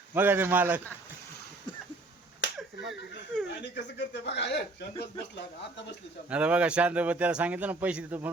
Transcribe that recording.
बघा ते मालक. आणि कसं करते बघा, हे शांत बसला आता बसले शांत. आता बघा शांत, त्याला सांगितलं ना पैसे देतो म्हणून.